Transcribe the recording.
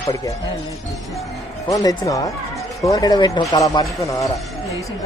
ఇప్పటికే phone తెచ్చినావా? Phone ఎడ పెట్టినావు? కలా మర్చిపోయినావా?